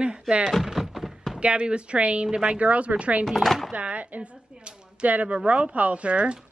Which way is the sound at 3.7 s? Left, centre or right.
Right.